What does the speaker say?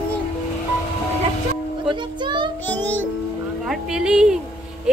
আবার পেলি।